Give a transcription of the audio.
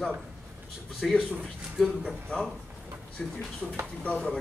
Você ia sofisticando o capital, você tinha que sofisticar o trabalhador.